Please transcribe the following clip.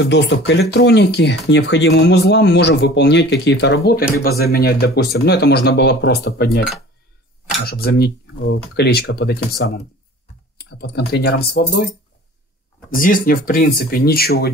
Доступ к электронике, к необходимым узлам, можем выполнять какие-то работы, либо заменять, допустим, но это можно было просто поднять, чтобы заменить колечко под этим самым, под контейнером с водой. Здесь мне, в принципе, ничего.